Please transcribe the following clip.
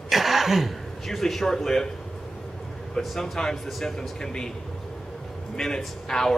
It's usually short-lived, but sometimes the symptoms can be minutes, hours.